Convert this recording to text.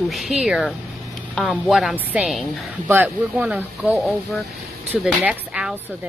Hear what I'm saying, but we're going to go over to the next aisle so that